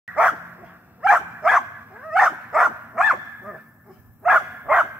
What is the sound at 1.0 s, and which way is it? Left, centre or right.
Dog, centre.